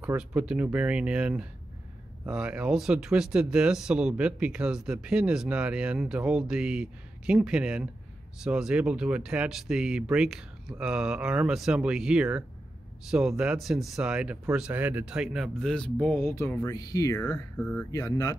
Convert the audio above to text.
Of course, put the new bearing in. I also twisted this a little bit because the pin is not in to hold the kingpin in. So I was able to attach the brake arm assembly here. So that's inside. Of course, I had to tighten up this bolt over here, or yeah, nut.